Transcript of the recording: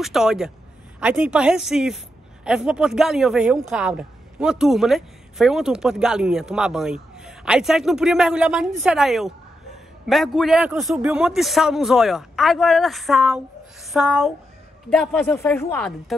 Custódia. Aí tem que ir pra Recife. Aí eu fui pra Porto Galinha, eu veio um cabra. Uma turma, né? Foi uma turma pra Porto Galinha, tomar banho. Aí disseram que não podia mergulhar, mas não disseram a eu. Mergulhei, que eu subi um monte de sal nos olhos, ó. Agora era sal, sal, que dá pra fazer uma feijoada.